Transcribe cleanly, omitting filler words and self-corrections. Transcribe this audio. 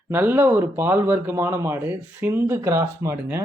நல்ல ஒரு பால் வர்க்கமான மாடு, சிந்து கிராஸ் மாடுங்க.